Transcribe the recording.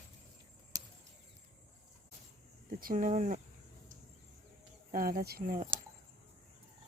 చిన్నగా ఉన్నాయి, చాలా చిన్నగా.